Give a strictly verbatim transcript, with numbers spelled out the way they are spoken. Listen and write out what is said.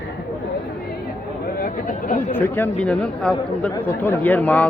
Bu çöken binanın altında Koton diğer mağaza.